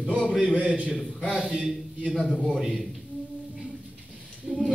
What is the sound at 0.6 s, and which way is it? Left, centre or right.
Speech, right.